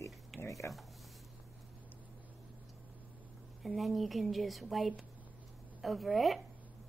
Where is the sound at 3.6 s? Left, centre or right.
Centre.